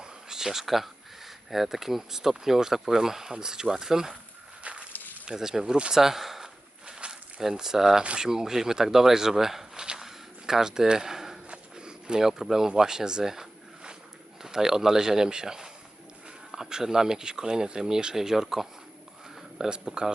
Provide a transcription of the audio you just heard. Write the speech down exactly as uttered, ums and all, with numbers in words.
Ścieżkę w takim stopniu, że tak powiem, dosyć łatwym. Jesteśmy w grupce, więc e, musimy, musieliśmy tak dobrać, żeby każdy nie miał problemu właśnie z tutaj odnalezieniem się. A przed nami jakieś kolejne tutaj mniejsze jeziorko. Zaraz pokażę.